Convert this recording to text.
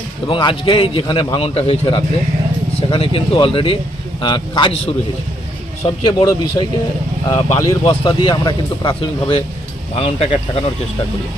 এবং আজকে যেখানে ভাঙনটা হয়েছে রাত্রে, সেখানে কিন্তু অলরেডি কাজ শুরু হয়েছে। সবচেয়ে বড় বিষয়কে বালির বস্তা দিয়ে আমরা কিন্তু প্রাথমিকভাবে ভাঙনটাকে ঠেকানোর চেষ্টা করি।